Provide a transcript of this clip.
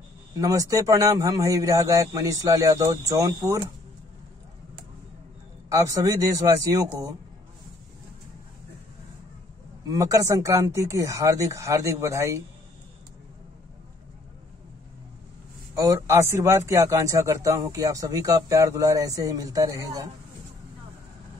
नमस्ते, प्रणाम। हम हैं विरहा गायक मनीष लाल यादव, जौनपुर। आप सभी देशवासियों को मकर संक्रांति की हार्दिक हार्दिक बधाई और आशीर्वाद की आकांक्षा करता हूं कि आप सभी का प्यार दुलार ऐसे ही मिलता रहेगा।